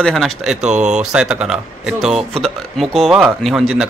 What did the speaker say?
で話した、伝えたから、向こうは日本人だ。